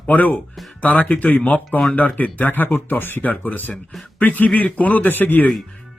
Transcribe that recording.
পরেও তারা কিন্তু এই মব কমান্ডারকে দেখা করতে অস্বীকার করেছেন। পৃথিবীর কোন দেশে গিয়েই।